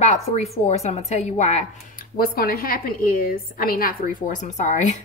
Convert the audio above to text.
About 3/4, I'm gonna tell you why. What's gonna happen is, I mean, not 3/4, I'm sorry.